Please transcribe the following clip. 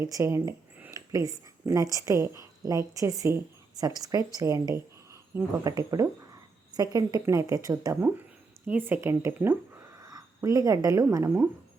చేయండి ప్లీజ్. నచ్చితే లైక్ చేసి సబ్స్క్రైబ్ చేయండి. ఇంకొకటి ఇప్పుడు సెకండ్ టిప్ని అయితే చూద్దాము. ఈ సెకండ్ టిప్ను ఉల్లిగడ్డలు మనము